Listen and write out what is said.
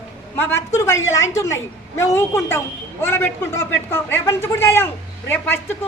మా బతుకులు ఇలాంటి ఉన్నాయి. మేము ఊకుంటాం, ఓల పెట్టుకుంటాం, పెట్టుకో. రేపటి నుంచి కూడా చేయము. రేపు ఫస్ట్కు.